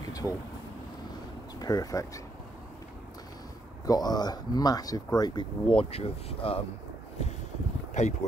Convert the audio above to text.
At all. It's perfect. Got a massive, great big wodge of paper.